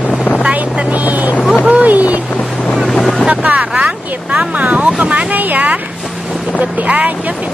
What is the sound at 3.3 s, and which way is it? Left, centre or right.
Boat, right.